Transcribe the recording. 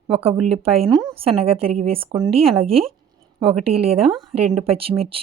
ఒక ఉల్లిపాయను సన్నగా తరిగి వేసుకోండి. అలాగే 1 లేదా 2 పచ్చిమిర్చి.